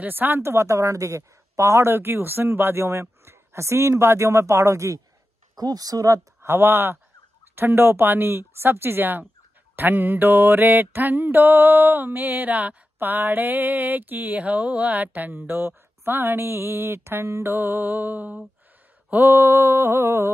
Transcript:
शांत वातावरण दिखे पहाड़ों की हुस्न वादियों में, हसीन वादियों में पहाड़ों की खूबसूरत हवा, ठंडो पानी, सब चीजें। ठंडो रे ठंडो मेरा पहाड़े की हवा, ठंडो पानी ठंडो हो।